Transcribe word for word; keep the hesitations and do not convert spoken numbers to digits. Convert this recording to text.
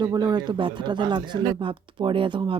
বলে ওর একটু ব্যথা ট্যাথা লাগছিলো, ভাব পরে এতক্ষণ।